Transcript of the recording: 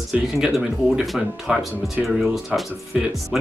So you can get them in all different types of materials, types of fits. When